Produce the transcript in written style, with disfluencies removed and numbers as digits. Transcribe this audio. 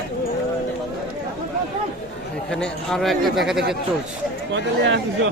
এখানে আরো একটা দেখা দেখে চলছে।